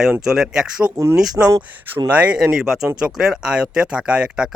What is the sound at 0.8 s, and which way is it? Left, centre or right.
Speech, right.